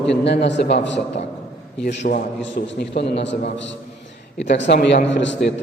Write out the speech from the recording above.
Не називався так. Єшуа, Ісус, ніхто не називався. І так само Ян Хреститель.